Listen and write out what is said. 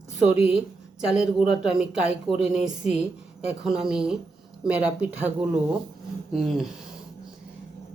Sorry, চালের গুঁড়াটা আমি কাই করে নিয়েছি। এখন আমি মেরা পিঠাগুলো।